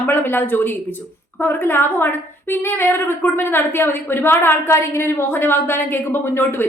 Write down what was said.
ശമ്പളമില്ലാതെ ജോലി ചെയ്യിപ്പിച്ചു. അപ്പൊ അവർക്ക് ലാഭമാണ്. പിന്നെ വേറൊരു റിക്രൂട്ട്മെന്റ് നടത്തിയാൽ മതി. ഒരുപാട് ആൾക്കാർ ഇങ്ങനെ ഒരു മോഹന വാഗ്ദാനം കേൾക്കുമ്പോൾ മുന്നോട്ട് വരും.